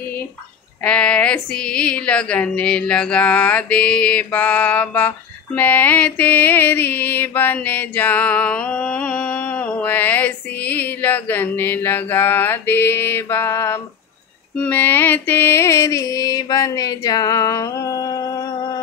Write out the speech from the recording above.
ऐसी लगन लगा दे बाबा मैं तेरी बन जाऊं, ऐसी लगन लगा दे बाबा मैं तेरी बन जाऊं।